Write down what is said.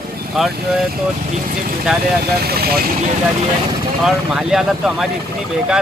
और जो है तो 3 सीट बिठा रहे अगर तो कॉफी दी जा रही है। और माली हालत तो हमारी इतनी बेकार।